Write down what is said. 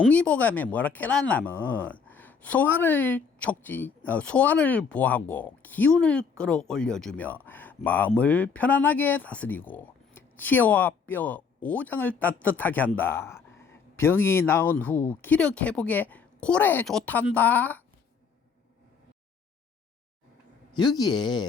동의보감에 뭐라 해놨냐면 소화를 보하고 기운을 끌어올려주며 마음을 편안하게 다스리고 치아와 뼈, 오장을 따뜻하게 한다. 병이 나은 후 기력 회복에 고래 좋단다. 여기에.